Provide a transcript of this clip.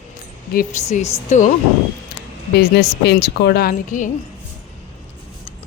Gifts ఇస్తూ business పెంచుకోవడానికి.